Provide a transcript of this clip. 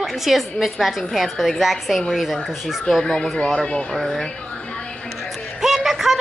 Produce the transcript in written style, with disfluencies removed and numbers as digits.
She has mismatching pants for the exact same reason, because she spilled Momo's water bowl earlier. Panda.